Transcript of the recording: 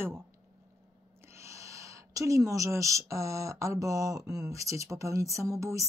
Czyli możesz albo chcieć popełnić samobójstwo,